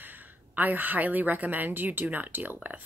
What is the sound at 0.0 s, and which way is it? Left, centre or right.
A woman's voice, right.